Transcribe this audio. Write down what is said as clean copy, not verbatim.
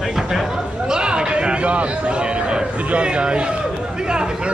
Thank you, Pat. Good job. Appreciate it, man. Good job, guys.